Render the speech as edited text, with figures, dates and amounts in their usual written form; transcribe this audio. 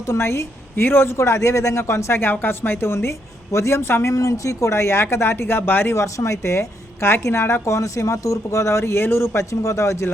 అవుతున్నాయి. ఈ రోజు కూడా అదే విధంగా కొనసాగే అవకాశం అయితే ఉంది. ఉదయం సమయం నుంచి కూడా ఏకధాటిగా భారీ వర్షం అయితే కాకినాడ, కోనసీమ, తూర్పుగోదావరి, ఏలూరు, పశ్చిమ గోదావరి జిల్లా.